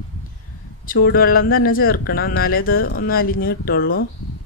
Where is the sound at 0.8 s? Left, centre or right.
Left.